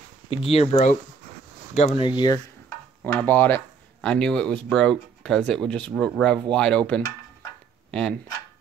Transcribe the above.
The gear broke, governor gear. When I bought it, I knew it was broke because it would just rev wide open, and